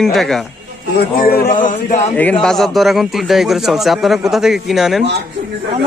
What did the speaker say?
3 টাকা। এখানে বাজার দর এখন 3 টাকা করে চলছে। আপনারা কোথা থেকে কিনে আনেন?